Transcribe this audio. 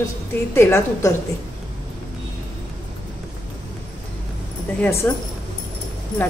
ती तेलात उतरते. आता हे असं.